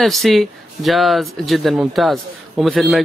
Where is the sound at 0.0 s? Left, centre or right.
Centre.